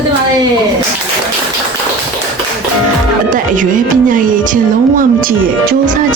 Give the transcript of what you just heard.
တင်ပါတယ်။ အသက်အရွယ်ပညာရည်ချင်းလုံးဝမကြည့်တဲ့စူးစမ်း။